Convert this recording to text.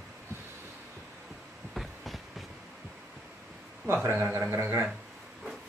Wah, keren, keren, keren, keren, keren.